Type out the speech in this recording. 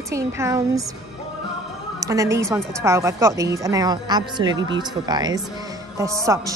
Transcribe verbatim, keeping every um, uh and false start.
fourteen pounds. And then these ones are twelve. I've got these and they are absolutely beautiful, guys. They're such